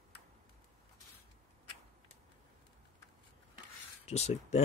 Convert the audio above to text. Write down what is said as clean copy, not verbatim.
Just like that.